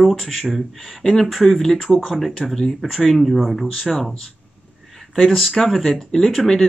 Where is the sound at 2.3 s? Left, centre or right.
Centre.